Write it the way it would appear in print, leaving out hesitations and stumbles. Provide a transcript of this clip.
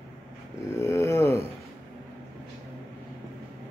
Yeah.